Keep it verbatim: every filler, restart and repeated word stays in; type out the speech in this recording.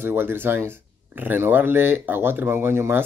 Soy Waldir Sáenz. Renovarle a Waterman un año más.